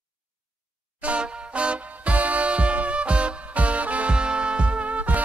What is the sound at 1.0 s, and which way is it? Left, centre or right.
Music, right.